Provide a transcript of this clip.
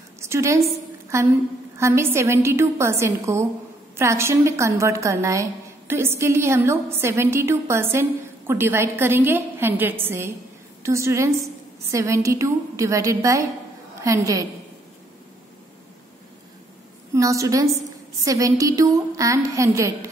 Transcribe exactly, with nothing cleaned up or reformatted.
Students, हम हमें seventy two percent को फ्रैक्शन में कन्वर्ट करना है, तो इसके लिए हम लोग seventy two percent को डिवाइड करेंगे हंड्रेड से। तो students, seventy two divided by hundred. Now students, seventy two and hundred.